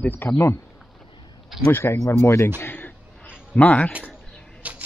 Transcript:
Dit kanon. Moet eens kijken, wat een mooi ding. Maar.